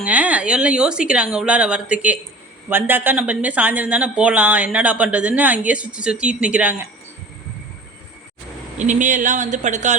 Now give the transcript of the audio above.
எல்லாம் யோசிக்கிறாங்க உள்ளார வரத்துக்கே. வந்தாக்கா நம்ம இனிமேல் சாயந்தரம் தானே போகலாம், என்னடா பண்ணுறதுன்னு அங்கேயே சுற்றி சுற்றிட்டு நிற்கிறாங்க. இனிமேல் எல்லாம் வந்து படுக்க.